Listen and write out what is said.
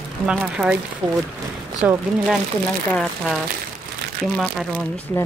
Mga hard food. So, binilan ko ng gatas. Yung macaroni sila.